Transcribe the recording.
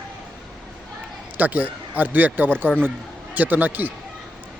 তাকে আর দু একটা ওভার করানো যেত নাকি?